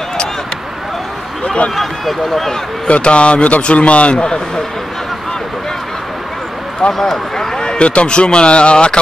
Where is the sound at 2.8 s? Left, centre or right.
Left.